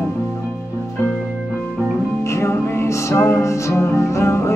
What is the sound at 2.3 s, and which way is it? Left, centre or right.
Music, left.